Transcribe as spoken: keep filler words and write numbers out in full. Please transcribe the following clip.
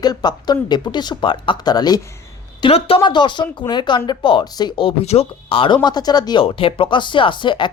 প্রাক্তন deputy super Akter Ali. তিলোত্তমা ধর্ষণ খুনের কাণ্ডের পর সেই অভিযোগ আরও মাথাচাড়া দিয়ে ওঠে। প্রকাশ্যে আসে এক।